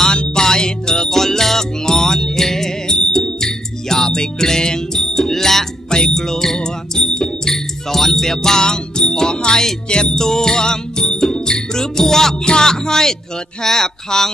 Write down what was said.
านไปเธอก็เลิกงอนเอง อย่าไปเกรงและไปกลัว สอนเสียบ้างพอให้เจ็บตัว หรือพวกพระให้เธอแทบคัง